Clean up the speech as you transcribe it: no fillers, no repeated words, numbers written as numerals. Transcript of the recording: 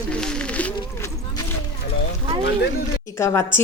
ఇక వచ్చి.